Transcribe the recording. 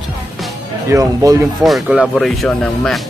Yung Volume 4 collaboration ng Mac.